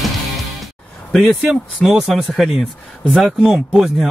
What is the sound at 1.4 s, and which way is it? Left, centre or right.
Speech, centre.